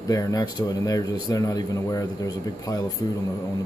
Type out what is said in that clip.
there next to it, and they're not even aware that there's a big pile of food on the